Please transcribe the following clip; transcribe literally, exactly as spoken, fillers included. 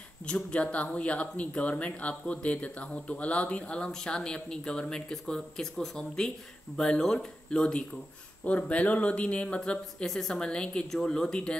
झुक जाता हूँ या अपनी गवर्नमेंट आपको दे देता हूँ। तो अलाउद्दीन आलम शाह ने अपनी गवर्नमेंट किसको किसको सौंप दी? बहलोल लोधी को। और बहलोल लोधी ने मतलब ऐसे समझ लें कि जो लोधी।